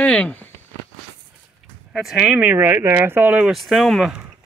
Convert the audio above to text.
Dang. That's Hammy right there. I thought it was Thelma.